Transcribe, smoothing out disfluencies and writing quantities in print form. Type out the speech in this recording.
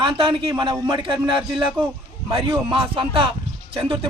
ప్రాంతానికి, మన ఉమ్మడి కరీంనగర్ జిల్లాకు మరియు మా సొంత చందుర్తి.